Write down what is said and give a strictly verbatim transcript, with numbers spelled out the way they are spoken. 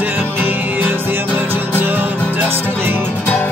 Me is the emergence of destiny.